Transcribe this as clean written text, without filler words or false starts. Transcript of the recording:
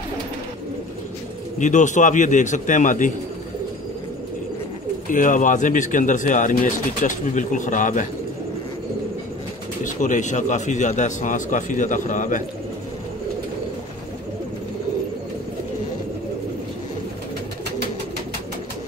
जी दोस्तों, आप ये देख सकते हैं मादी, ये आवाज़ें भी इसके अंदर से आ रही हैं। इसकी चेस्ट भी बिल्कुल ख़राब है, इसको रेशा काफ़ी ज़्यादा है, सांस काफ़ी ज़्यादा ख़राब है।